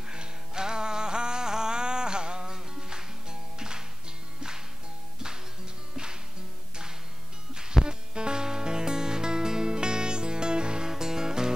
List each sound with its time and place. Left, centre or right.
0.1 s music: centre
7.5 s music: centre